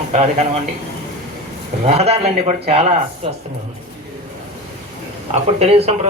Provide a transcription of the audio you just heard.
కాదు కానివ్వండి, రహదారులన్నీ కూడా చాలా అస్తవ్యస్తంగా ఉన్నాయి. అప్పుడు తెలుగుదేశం.